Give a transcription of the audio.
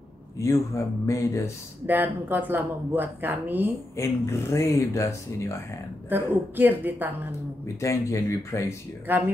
You have made us, Dan Engkau telah membuat kami, engraved us in your hand. Terukir di tanganmu. We thank you and we praise you. Kami